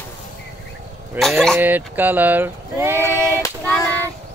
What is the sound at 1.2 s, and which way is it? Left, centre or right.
Speech, centre.